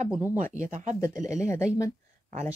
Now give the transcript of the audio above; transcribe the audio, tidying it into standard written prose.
إن هم يتعدد الآلهة دايما. علشان.